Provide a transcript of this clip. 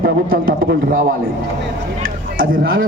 ప్రభుత్వం తప్పకుండా రావాలి. అది రాని.